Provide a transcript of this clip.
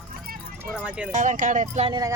కూర మంచిగా. కాడ ఎట్లా వండినా.